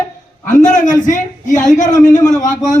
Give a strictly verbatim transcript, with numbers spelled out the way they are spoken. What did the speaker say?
అందరం కలిసి ఈ అధికారుల మీద మన వాగ్వాదం.